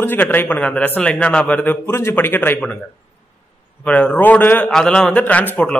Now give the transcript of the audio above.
புரிஞ்சுக்க ட்ரை பண்ணுங்க. அந்த லெசன்ல என்னென்ன வருது புரிஞ்சு படிக்க ட்ரை பண்ணுங்க. இப்போ ரோடு அதெல்லாம் வந்து டிரான்ஸ்போர்ட்ல.